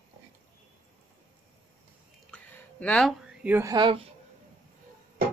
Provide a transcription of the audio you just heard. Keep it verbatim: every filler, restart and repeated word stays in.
Now you have.